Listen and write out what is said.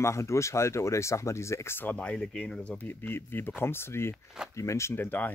Machen, durchhalte oder ich sag mal diese extra Meile gehen oder so. Wie bekommst du die Menschen denn dahin?